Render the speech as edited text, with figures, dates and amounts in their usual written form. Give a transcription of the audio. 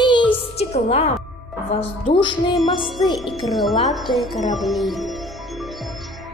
Из стекла, воздушные мосты и крылатые корабли.